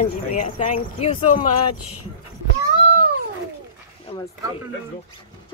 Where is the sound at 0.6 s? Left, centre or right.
Left.